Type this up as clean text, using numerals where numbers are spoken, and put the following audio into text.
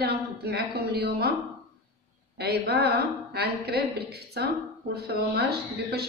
غنقدم معكم اليوم عبارة عن كريب بالكفته والفرomاج بحشوه.